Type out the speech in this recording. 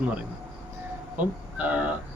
എന്ന് പറയുന്നത്. അപ്പം